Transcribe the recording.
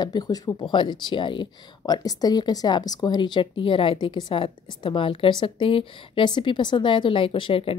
तब भी खुशबू बहुत अच्छी आ रही है। और इस तरीके से आप इसको हरी चटनी या रायते के साथ इस्तेमाल कर सकते हैं। रेसिपी पसंद आए तो लाइक और शेयर करना।